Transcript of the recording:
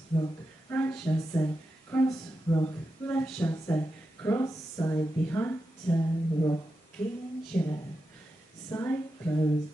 Rock, right chassé, cross, rock, left chassé, cross, side, behind, turn, rocking chair, side close.